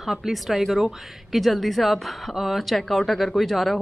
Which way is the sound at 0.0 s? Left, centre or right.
Centre.